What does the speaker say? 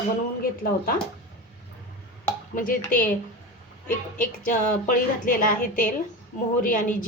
बनवून घेतला होता. म्हणजे ते एक एक पळी घातलेला आहे तेल, मोहरी आणि.